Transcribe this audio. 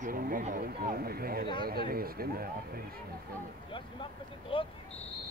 Görünmüyor, görünmüyor. Arkaya geç. Değil mi? Arkaya geçsin. Mach ein bisschen Druck.